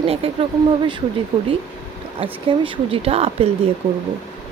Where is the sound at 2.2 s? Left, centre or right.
Right.